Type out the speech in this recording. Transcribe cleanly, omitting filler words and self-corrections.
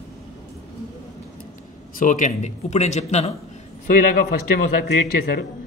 So ఓకేనండి, ఇప్పుడు నేను చెప్తున్నాను. సో ఇలాగ ఫస్ట్ టైం ఒకసారి క్రియేట్ చేశారు.